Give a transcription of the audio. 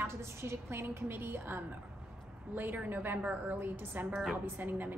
Out to the Strategic Planning Committee later in November, early December. Yep. I'll be sending them an